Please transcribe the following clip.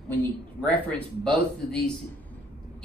When you reference both of these